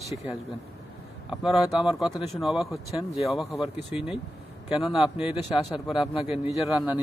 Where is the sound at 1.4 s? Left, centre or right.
Centre.